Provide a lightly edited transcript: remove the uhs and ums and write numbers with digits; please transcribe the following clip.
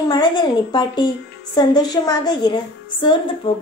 மனதில் நிப்பாட்டி சந்தோஷமாக இரு, சோர்ந்து போக.